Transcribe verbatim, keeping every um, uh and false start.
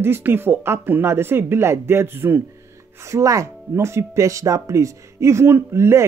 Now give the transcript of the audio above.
This thing for happen now, they say e be like dead zone. Fly no fit perch that place. Even leg.